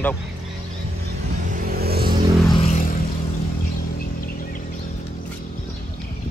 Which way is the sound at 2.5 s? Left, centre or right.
Left.